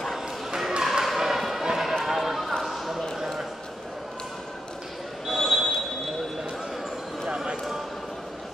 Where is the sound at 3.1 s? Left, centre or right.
Centre.